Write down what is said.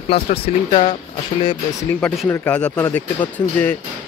Plaster সিলিংটা আসলে ceiling পার্টিশনের কাজ। আপনারা দেখতে পাচ্ছেন যে